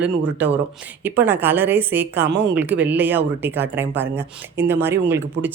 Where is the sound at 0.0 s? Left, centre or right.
Centre.